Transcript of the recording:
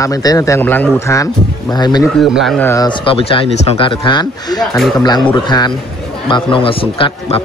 មែនទេទាំងកម្លាំងមូលដ្ឋានបាទហើយមិញនេះគឺកម្លាំងសកលវិច័យនៃស្នងការដ្ឋានអានេះកម្លាំងមូលដ្ឋានបាទក្នុងសង្កាត់បាទ។